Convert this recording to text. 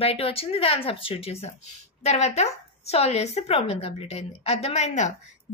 By 2 వచ్చింది, దాన్ని substitute చేసాం. తర్వాత సాల్వ్ చేస్తే ప్రాబ్లం కంప్లీట్ అయింది. అర్థమైందా?